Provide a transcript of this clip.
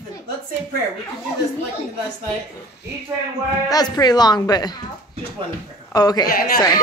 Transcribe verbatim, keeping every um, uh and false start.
Let's say a prayer. We could do this like we did last night. That's pretty long, but... Just one prayer. Oh, okay. Yeah, sorry.